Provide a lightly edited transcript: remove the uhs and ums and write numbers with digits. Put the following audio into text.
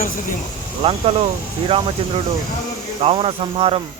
లంకలో శ్రీరామచంద్రుడు రావణ సంహారం.